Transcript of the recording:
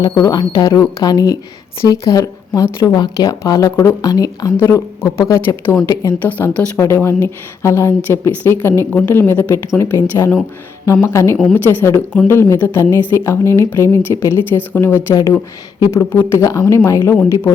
పాలకుడు అంటారు. కానీ శ్రీకర్ మాతృవాక్య పాలకుడు అని అందరూ గొప్పగా చెప్తూ ఉంటే ఎంతో సంతోషపడేవాడిని. అలా అని చెప్పి శ్రీకర్ని గుండెల మీద పెట్టుకుని పెంచాను. నమ్మకాన్ని ఒమ్ము చేశాడు. గుండెల మీద తన్నేసి అవనిని ప్రేమించి పెళ్లి చేసుకుని వచ్చాడు. ఇప్పుడు పూర్తిగా అవని మాయలో ఉండిపోయాడు.